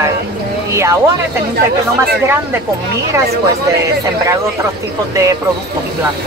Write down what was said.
Y ahora tengo un terreno más grande con miras pues de sembrar otros tipos de productos y plantas.